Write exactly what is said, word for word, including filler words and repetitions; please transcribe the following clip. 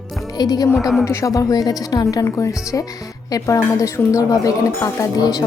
এদিকে মোটামুটি সবার হয়ে গেছে, স্নান টান করে এসছে। এরপর আমাদের সুন্দরভাবে এখানে পাতা দিয়ে সব।